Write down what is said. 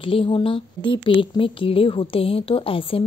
होना। यदि पेट में कीड़े होते हैं तो ऐसे में।